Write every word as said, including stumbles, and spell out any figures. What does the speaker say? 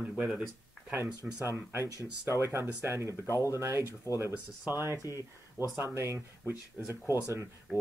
Whether this comes from some ancient Stoic understanding of the Golden Age before there was society or something, which is of course an